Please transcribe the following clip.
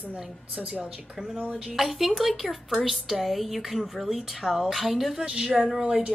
And then sociology, criminology. I think like your first day, you can really tell kind of a general idea.